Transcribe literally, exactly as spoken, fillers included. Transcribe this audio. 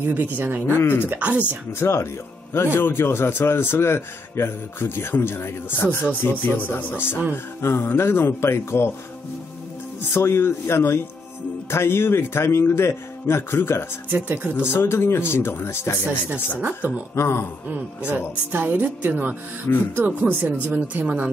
言うべきじゃないなって時あるじゃん。それはあるよ。それは状況さ、それは、それが、いや、空気読むんじゃないけどさ、そうそうそうそうそう。ティーピーオーだろうしさ。うん。うん。だけどもやっぱりこう、そういう、あの、言うべきタイミングで、が来るからさ。絶対来ると思う。そういう時にはきちんとお話してあげないとさ。お伝えしなくちゃなと思う。うん。うん。だから伝えるっていうのは、本当今世の自分のテーマなん